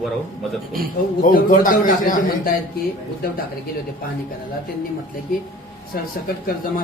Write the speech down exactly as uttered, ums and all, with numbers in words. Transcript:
उभं राहून मदत करू. उद्धव उद्धव उद्धव ठाकरे जे ठाकरे जे आहे- म्हणतायत की उद्धव ठाकरे गेले होते पाहणी करायला, त्यांनी म्हटलं की सरसकट कर्जमाफी.